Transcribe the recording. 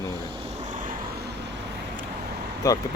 Нові. Так, тепер.